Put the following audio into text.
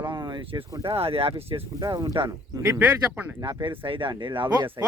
పొలం చేసుకుంటా, అది ఆఫీస్ చేసుకుంటా ఉంటాను. నీ పేరు చెప్పండి. నా పేరు సైదా అండి, లావుడియా సైదా.